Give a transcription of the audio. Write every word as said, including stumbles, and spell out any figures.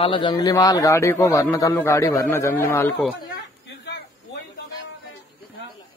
माल जंगली माल गाड़ी को भरना चालू, गाड़ी भरना जंगली माल को।